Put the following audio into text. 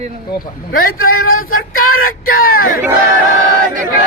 ರೈತರ ವಿರೋಧ ಸರ್ಕಾರಕ್ಕೆ.